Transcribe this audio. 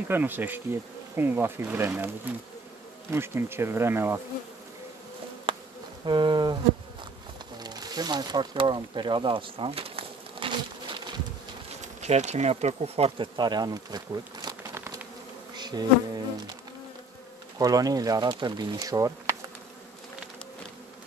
Încă nu se știe cum va fi vremea, deci nu știm ce vreme va fi. Ce mai fac eu în perioada asta? Ceea ce mi-a plăcut foarte tare anul trecut și coloniile arată binișor.